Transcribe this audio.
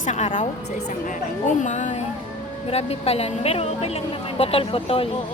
Isang araw? Sa isang araw. Oh my. Grabe pala, no? Pero okay lang naman. Putol-putol. Oo.